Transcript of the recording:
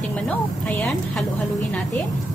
Manok. Ayan, halu-haluin natin.